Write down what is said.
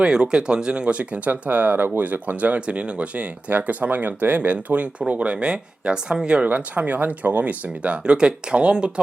이렇게 던지는 것이 괜찮다라고 이제 권장을 드리는 것이, 대학교 3학년 때 멘토링 프로그램에 약 3개월간 참여한 경험이 있습니다. 이렇게 경험부터